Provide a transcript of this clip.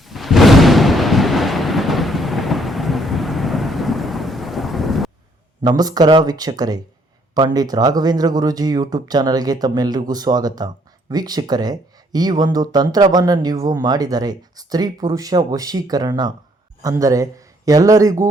ನಮಸ್ಕಾರ ವೀಕ್ಷಕರೇ, ಪಂಡಿತ್ ರಾಘವೇಂದ್ರ ಗುರೂಜಿ ಯೂಟ್ಯೂಬ್ ಚಾನಲ್ಗೆ ತಮ್ಮೆಲ್ಲರಿಗೂ ಸ್ವಾಗತ. ವೀಕ್ಷಕರೇ, ಈ ಒಂದು ತಂತ್ರವನ್ನು ನೀವು ಮಾಡಿದರೆ ಸ್ತ್ರೀ ಪುರುಷ ವಶೀಕರಣ ಅಂದರೆ ಎಲ್ಲರಿಗೂ.